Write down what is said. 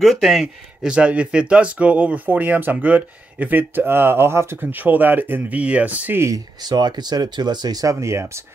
Good thing is that if it does go over 40 amps, I'm good. If it, I'll have to control that in VESC, so I could set it to, let's say, 70 amps.